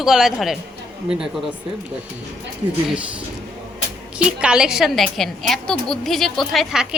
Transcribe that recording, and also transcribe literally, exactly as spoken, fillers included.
গলায় ধরেন। মিনা করা সেট, দেখেন কি জিনিস। কি কালেকশন দেখেন, এত বুদ্ধি যে কোথায় থাকে।